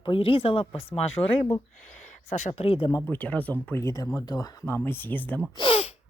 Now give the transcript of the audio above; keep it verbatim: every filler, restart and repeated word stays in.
Порізала, посмажу рибу. Саша приїде, мабуть, разом поїдемо до мами, з'їздимо.